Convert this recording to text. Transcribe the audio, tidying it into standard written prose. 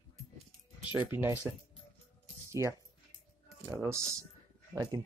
Sure, it'd be nice to see a little I can.